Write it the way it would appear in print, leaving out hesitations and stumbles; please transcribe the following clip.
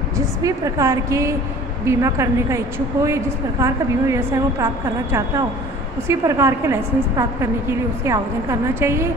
जिस भी प्रकार के बीमा करने का इच्छुक हो या जिस प्रकार का बीमा व्यवसाय वो प्राप्त करना चाहता हो, उसी प्रकार के लाइसेंस प्राप्त करने के लिए उसे आवेदन करना चाहिए।